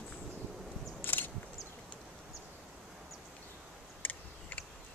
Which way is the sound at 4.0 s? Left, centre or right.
Left.